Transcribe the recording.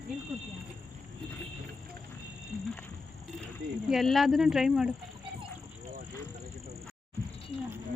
ಎಲ್ಲದನ್ನು ಟ್ರೈ ಮಾಡು.